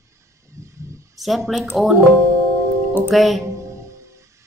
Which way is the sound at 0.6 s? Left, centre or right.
Right.